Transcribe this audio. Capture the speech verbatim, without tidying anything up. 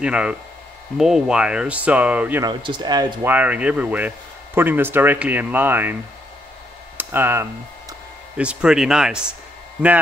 You know, more wires, so, you know, it just adds wiring everywhere. Putting this directly in line um, is pretty nice. Now,